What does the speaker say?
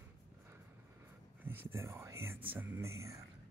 He's the handsome man.